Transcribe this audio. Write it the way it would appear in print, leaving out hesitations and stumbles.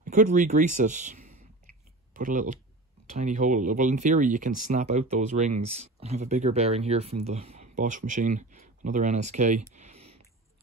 I could re-grease it, put a little tiny hole. Well, in theory, you can snap out those rings. I have a bigger bearing here from the Bosch machine, another NSK.